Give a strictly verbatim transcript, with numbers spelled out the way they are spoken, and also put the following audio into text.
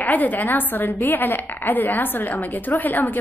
عدد عناصر ال B على عدد عناصر الأوميجا، تروح الأوميجا.